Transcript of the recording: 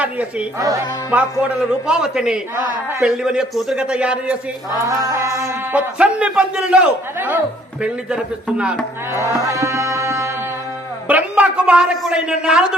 చేసి మా కోడలు రూపావతిని పెళ్లి కూతురుగా తయారు చేసి పచ్చని పందిరిలో పెళ్లి జరిపిస్తున్నారు. బ్రహ్మ కుమారకుడైన నారదుడు.